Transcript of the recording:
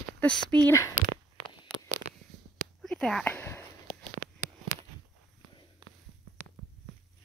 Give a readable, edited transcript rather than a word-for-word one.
The speed. Look at that.